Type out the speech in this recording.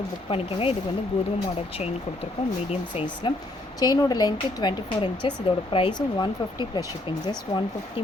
Book பண்ணிக்கோங்க. இதுக்கு வந்து கோதுமை மாடல் செயின் கொடுத்துருக்கோம் மீடியம் சைஸில். செயினோட லென்த்து 24 இன்ச்சஸ். இதோட ப்ரைஸும் 150 plus shipping, just 150.